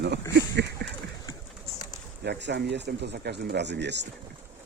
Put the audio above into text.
No. Jak sam jestem, to za każdym razem jestem.